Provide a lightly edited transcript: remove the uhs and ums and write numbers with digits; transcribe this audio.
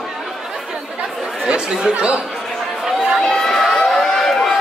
Herzlich willkommen.